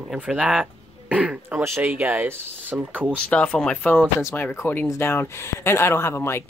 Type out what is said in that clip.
And for that, I'm going to show you guys some cool stuff on my phone since my recording's down and I don't have a mic.